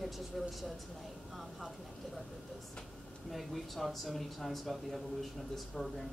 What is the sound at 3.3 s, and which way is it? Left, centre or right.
Speech, centre.